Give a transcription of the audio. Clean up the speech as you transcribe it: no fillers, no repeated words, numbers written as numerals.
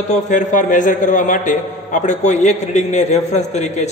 તો ફેરફાર મેઝર કરવા માટે આપણે કોઈ એક રીડિંગને રેફરન્સ તરીકે.